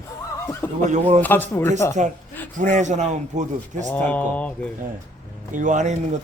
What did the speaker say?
요거는 봐도 몰라. 테스트할 분해해서 나온 보드 테스트할 거. 아, 네. 예. 요 안에 있는 것.